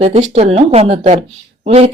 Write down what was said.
ప్రతిష్టలను పొందుతారు. వీరికి